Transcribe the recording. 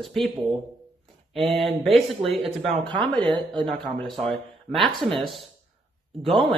People. And basically, it's about Commodus, not Commodus, sorry, Maximus going.